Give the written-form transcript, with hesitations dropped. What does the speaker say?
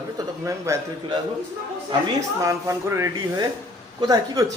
ততক্ষণ আমি বাইরে থেকে চলে আসবো। আমি স্নান ফান করে রেডি হয়ে কোথায় কি করছি?